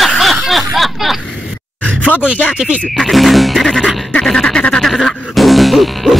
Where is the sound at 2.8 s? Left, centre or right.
Centre.